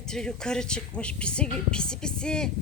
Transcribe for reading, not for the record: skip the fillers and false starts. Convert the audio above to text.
Yukarı çıkmış pisi pisi pisi.